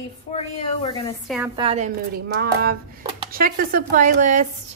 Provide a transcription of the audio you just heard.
For you, we're gonna stamp that in Moody Mauve. Check the supply list.